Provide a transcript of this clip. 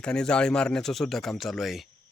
ठिकाणी जाळी मारण्याचं सुद्धा काम चालू आहे.